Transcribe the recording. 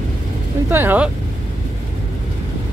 What do you think, Huck?